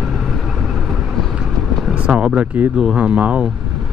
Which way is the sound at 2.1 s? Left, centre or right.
Centre.